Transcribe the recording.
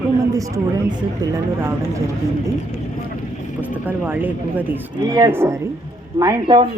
ఎక్కువ మంది స్టూడెంట్స్, పిల్లలు రావడం జరిగింది. పుస్తకాలు వాళ్ళే ఎక్కువగా తీసుకున్నారు ఈసారి. 97.